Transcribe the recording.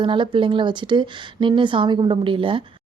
அதனால பிள்ளைங்களை வச்சுட்டு நின்று சாமி கும்பிட முடியல.